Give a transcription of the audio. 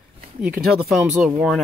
You can tell the foam's a little worn